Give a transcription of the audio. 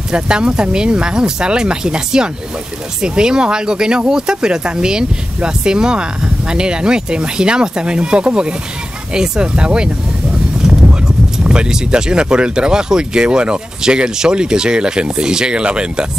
Tratamos también más de usar la imaginación. Si vemos algo que nos gusta, pero también lo hacemos a manera nuestra. Imaginamos también un poco porque eso está bueno. Bueno, felicitaciones por el trabajo y que, bueno, llegue el sol y que llegue la gente y lleguen las ventas.